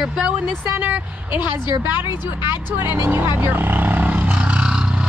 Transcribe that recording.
Your bow in the center, it has your batteries you add to it, and then you have your